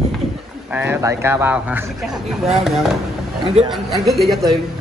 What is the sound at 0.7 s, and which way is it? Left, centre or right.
Speech, centre.